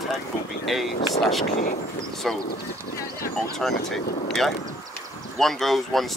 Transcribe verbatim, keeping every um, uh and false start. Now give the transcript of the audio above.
Ten will be A slash key. So alternative, yeah? One goes, one